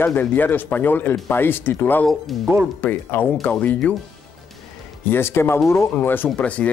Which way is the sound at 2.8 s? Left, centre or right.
Centre.